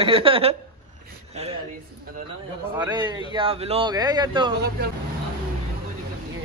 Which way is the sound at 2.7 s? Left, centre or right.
Centre.